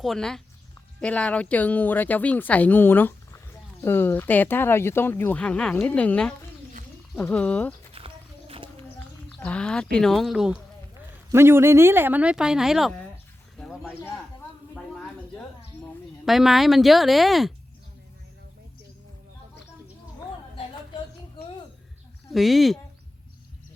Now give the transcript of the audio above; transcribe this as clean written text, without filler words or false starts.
คนนะ เวลาเราเจองูเราจะวิ่งใส่งูเนาะ เออ แต่ถ้าเราอยู่ต้องอยู่ห่างๆนิดนึงนะ เออ ปาดพี่น้องดู มันอยู่ในนี้แหละ มันไม่ไปไหนหรอก แต่ว่าใบหญ้าใบไม้มันเยอะมองไม่เห็น ใบไม้มันเยอะเลย แต่เราเจอกิ้งกือ เฮ้ย